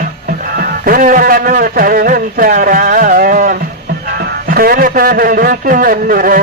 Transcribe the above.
పిల్లలను చదివించారా? School fee leak ఎన్ని?